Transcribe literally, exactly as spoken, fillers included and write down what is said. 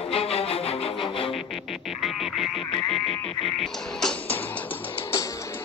(no speech)